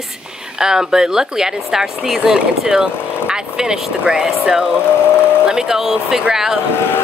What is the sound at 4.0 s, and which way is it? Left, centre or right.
Speech, centre.